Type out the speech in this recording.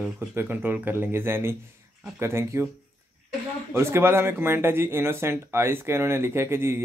खुद पे कंट्रोल कर लेंगे। जैनी, आपका thank you. और उसके बाद हमें कमेंट है जी इनोसेंट आइस का, इन्होंने लिखा है कि जी।